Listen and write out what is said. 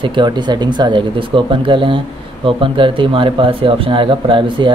Security settings आ जाएगी। तो इसको ओपन कर लेना है। ओपन करते ही हमारे पास ये ऑप्शन आएगा प्राइवेसी।